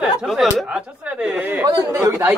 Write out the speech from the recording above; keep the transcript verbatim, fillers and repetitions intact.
쳤어야 돼? 아, 쳤어야 돼. 꺼냈는데 여기 나.